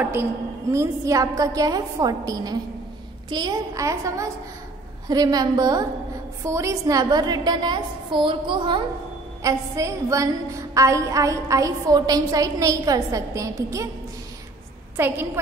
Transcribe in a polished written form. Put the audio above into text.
14 means ये आपका क्या है, 14 है। क्लियर आया समझ? Remember 4 is never written as, 4 को हम ऐसे 1 I I I 4 times write नहीं कर सकते हैं, ठीक है। सेकेंड।